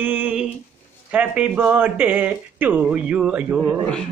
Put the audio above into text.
Happy birthday to you. అయ్యో.